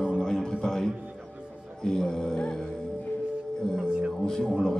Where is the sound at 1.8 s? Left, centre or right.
Centre.